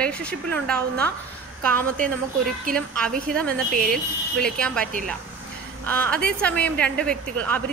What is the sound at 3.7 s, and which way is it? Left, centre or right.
Speech, right.